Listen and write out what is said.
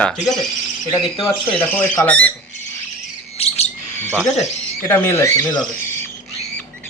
ঠিক আছে, এটা দেখতে পাচ্ছ, এই দেখো, এর কালার দেখো। ঠিক আছে, এটা মেল আছে, মেল হবে।